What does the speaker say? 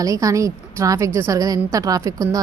కానీ ట్రాఫిక్ చూసారు కదా ఎంత ట్రాఫిక్ ఉందో.